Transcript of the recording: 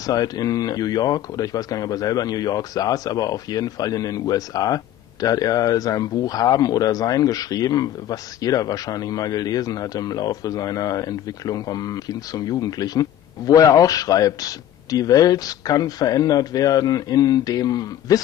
Zeit in New York, oder ich weiß gar nicht, ob er selber in New York saß, aber auf jeden Fall in den USA. Da hat er sein Buch Haben oder Sein geschrieben, was jeder wahrscheinlich mal gelesen hat im Laufe seiner Entwicklung vom Kind zum Jugendlichen, wo er auch schreibt, die Welt kann verändert werden, indem